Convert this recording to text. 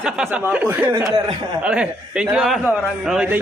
Masama po yun, sir. Ale, thank you ah. Salamat po, maraming Okay, thank